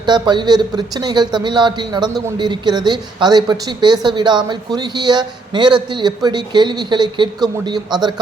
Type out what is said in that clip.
பல்வேறு பிரச்னைகள் தமிழ்நாட்டில் நடந்து கொண்டிருக்கிறது. அதைப் பற்றி பேச விடாமல் குறுகிய நேரத்தில் எப்படி கேள்விகளை கேட்க முடியும்? அதற்கான.